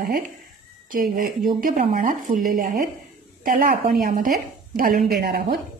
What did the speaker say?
आहेत जे योग्य प्रमाणात फुललेले आहेत, त्याला आपण यामध्ये घालून घेणार आहोत.